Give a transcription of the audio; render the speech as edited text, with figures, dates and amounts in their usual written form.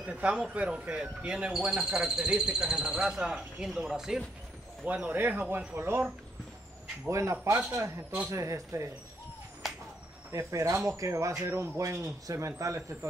Estamos, pero que tiene buenas características en la raza Indo-Brasil, buena oreja, buen color, buena pata. Entonces esperamos que va a ser un buen semental este torito.